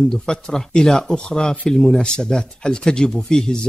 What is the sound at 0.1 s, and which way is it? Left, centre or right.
A man's voice, centre.